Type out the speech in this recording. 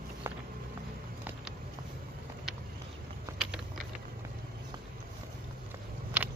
(no speech)